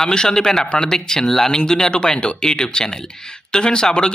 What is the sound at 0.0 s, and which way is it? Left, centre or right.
Speech, centre.